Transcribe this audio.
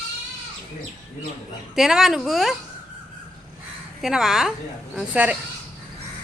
తినవా నువ్వు? తినవా? సరే.